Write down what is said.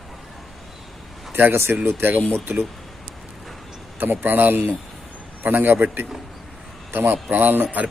త్యాగశీలులు, త్యాగమూర్తులు తమ ప్రాణాలను పణంగా పెట్టి తమ ప్రాణాలను.